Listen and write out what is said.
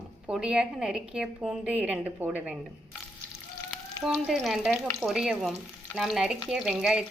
பொடியாக நறுக்கிய பூண்டு 2 போட வேண்டும். பூண்டு நன்றாக பொரியவும் நாம் நறுக்கிய வெங்காயத்தை.